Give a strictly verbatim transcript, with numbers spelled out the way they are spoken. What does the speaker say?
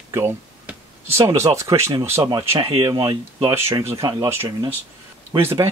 Gone. So someone just asked a question in my my chat here, my live stream, because I'm currently live streaming this. Where's the battery?